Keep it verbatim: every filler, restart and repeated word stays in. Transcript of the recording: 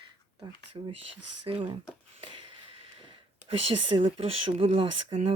Так, це вищі сили. Вищі сили, прошу, будь ласка, на.